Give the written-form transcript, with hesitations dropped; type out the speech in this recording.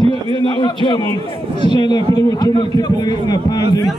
Yena uJomo sishaya lapha kuJomo, likhiphele ngaphandle.